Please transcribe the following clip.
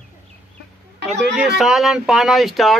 अभी जी सालन पाना स्टार्ट।